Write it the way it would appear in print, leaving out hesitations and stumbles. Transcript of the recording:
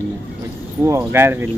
કૂવો ગાળવી.